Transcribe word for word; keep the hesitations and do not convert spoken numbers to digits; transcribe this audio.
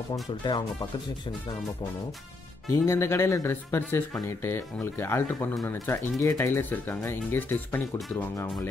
பார்ப்போம்னு சொல்லிட்டு அவங்க பக்கத்து செக்ஷனுக்கு தான் நம்ம போனோம். நீங்கள் இந்த கடையில் ட்ரெஸ் பர்ச்சேஸ் பண்ணிவிட்டு உங்களுக்கு ஆல்ட்ரு பண்ணணும்னு நினச்சா இங்கேயே டைலர்ஸ் இருக்காங்க, இங்கேயே ஸ்டிச் பண்ணி கொடுத்துருவாங்க அவங்களே.